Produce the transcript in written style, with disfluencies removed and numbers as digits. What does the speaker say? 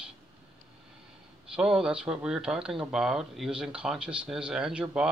So that's what we were talking about, using consciousness and your body.